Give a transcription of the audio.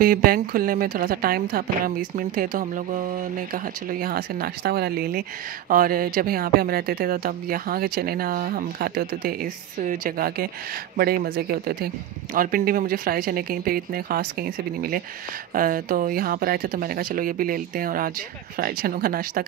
Bank खुलने में थोड़ा सा टाइम था, 15-20 मिनट थे, तो हम लोगों ने कहा चलो यहाँ से नाश्ता वगैरह ले लें। और जब यहाँ पे हम रहते थे तो तब यहाँ के चने ना हम खाते होते थे, इस जगह के बड़े ही मज़े के होते थे। और पिंडी में मुझे फ्राई चने कहीं पे इतने ख़ास कहीं से भी नहीं मिले, तो यहाँ पर आए थे तो मैंने कहा चलो ये भी ले लेते हैं और आज फ्राई चनों का नाश्ता।